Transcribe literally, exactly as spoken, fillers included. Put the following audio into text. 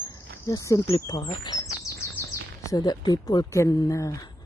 Just simply park so that people can uh,